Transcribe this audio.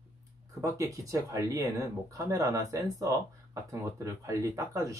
그 밖에 기체 관리에는 뭐 카메라나 센서 같은 것들을 관리 닦아주실.